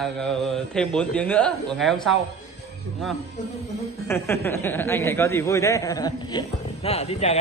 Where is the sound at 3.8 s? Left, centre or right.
Centre.